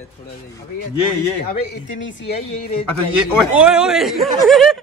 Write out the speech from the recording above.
ये अबे इतनी सी है, यही रेत। अच्छा ये ओए ओए।